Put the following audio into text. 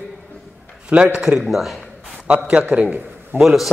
Flat खरीदना है, आप क्या करेंगे? बोलो।